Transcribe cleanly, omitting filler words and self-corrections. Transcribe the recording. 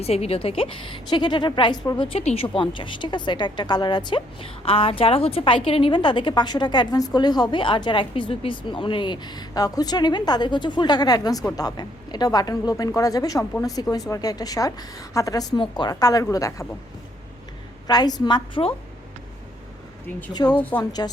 এই ভিডিও থেকে, সেক্ষেত্রে এটার প্রাইস পড়বে হচ্ছে 350, ঠিক আছে? এটা একটা কালার আছে। আর যারা হচ্ছে পাইকারি নেবেন তাদেরকে 500 টাকা অ্যাডভান্স করলেই হবে। আর যারা এক পিস দুই পিস মানে খুচরা নেবেন তাদেরকে হচ্ছে ফুল টাকাটা অ্যাডভান্স করতে হবে। এটাও বাটনগুলো ওপেন করা যাবে, সম্পূর্ণ সিকোয়েন্স ওয়ার্কের একটা শার্ট, হাতাটা স্মোক করা। কালারগুলো দেখাবো। প্রাইস মাত্র 350।